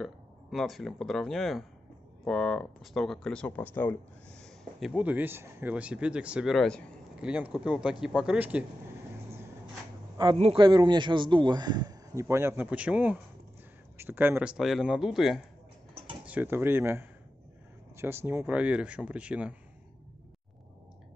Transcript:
Надфилем подровняю после того, как колесо поставлю. И буду весь велосипедик собирать. Клиент купил такие покрышки. Одну камеру у меня сейчас сдуло. Непонятно почему. Что камеры стояли надутые все это время. Сейчас сниму, проверю, в чем причина.